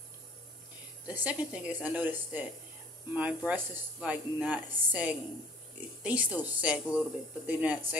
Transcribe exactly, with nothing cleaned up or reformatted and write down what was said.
The second thing is I noticed that my breast is like not sagging. They still sag a little bit, but they're not sagging.